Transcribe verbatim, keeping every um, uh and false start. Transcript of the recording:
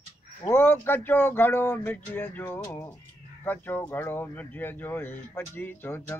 او ڪچو گهڙو مٽيءَ جو، ڪچو گهڙو مٽيءَ جو، هي پچي ٿو.